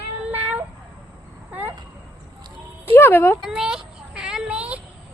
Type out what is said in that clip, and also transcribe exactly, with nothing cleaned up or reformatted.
কি হবে বাবা? আমি আমি।